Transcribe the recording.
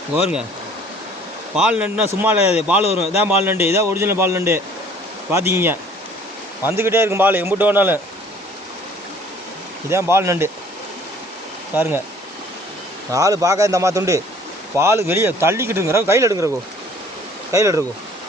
பாருங்க, பால் நண்டுனா சும்மா கிடையாது, பால் வரும். இதான் பால் நண்டு, இதான் ஒரிஜினல் பால் நண்டு. பார்த்துக்கிங்க, வந்துக்கிட்டே இருக்கும் பால் எம்பிட்டு வேணாலும். இதான் பால் நண்டு பாருங்க. ஆள் பார்க்க இந்த மாதிரி துண்டு பால் வெளியே தள்ளிக்கிட்டு இருக்கிற கையில் எடுக்கிறக்கோ, கையில் எடுக்கோ.